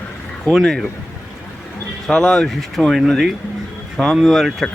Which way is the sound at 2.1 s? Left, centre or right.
Centre.